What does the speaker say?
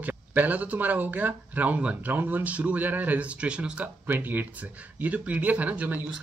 पहला तो तुम्हारा हो गया राउंड 1। राउंड 1 शुरू हो जा रहा है, रजिस्ट्रेशन उसका 28 से। ये जो पीडीएफ है ना जो मैं यूज